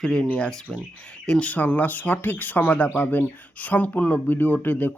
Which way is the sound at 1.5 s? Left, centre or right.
Left.